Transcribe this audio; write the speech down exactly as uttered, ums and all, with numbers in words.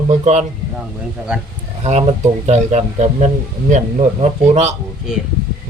เบิ่งก่อน ลองเบิ่งซะกัน หามันตรงใจกันกับมันเมียนโนดเนาะปูเนาะ โอเค